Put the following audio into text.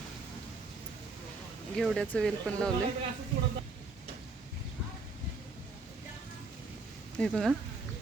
घेवड्याचं वेल पण लावलंय. हे बघा.